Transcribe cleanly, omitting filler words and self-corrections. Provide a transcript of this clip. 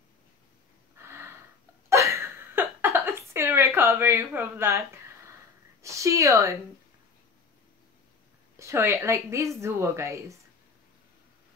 I'm still recovering from that. Shion, Shoya, like this duo, guys.